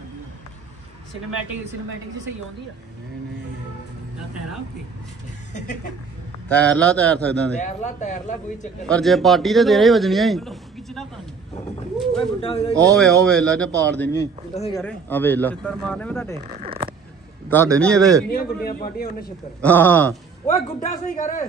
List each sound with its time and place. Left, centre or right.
6.5 s a man's voice: centre
7.6 s a man's voice: left
8.8 s a man's voice: centre
12.4 s a man's voice: left
12.9 s a man's voice: centre
14.5 s a man's voice: left
14.8 s a man's voice: centre
16.6 s a sound: right
17.7 s a man's voice: centre
18.3 s a man's voice: left
19.6 s speech: centre
20.4 s a man's voice: left